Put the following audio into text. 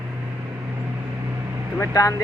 তুমি টান।